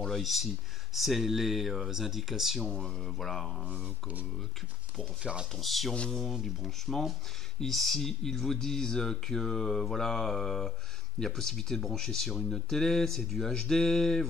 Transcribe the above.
Là, ici, c'est les indications, voilà, pour faire attention du branchement. Ici, ils vous disent que voilà, il y a possibilité de brancher sur une télé, c'est du HD.